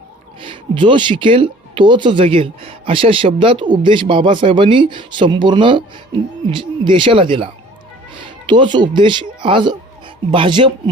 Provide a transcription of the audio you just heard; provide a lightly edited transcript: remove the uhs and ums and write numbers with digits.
जो शिकेल तोच जगेल अशा शब्दात उपदेश बाबासाहेबांनी संपूर्ण देशाला दिला. तोच उपदेश आज भाजप.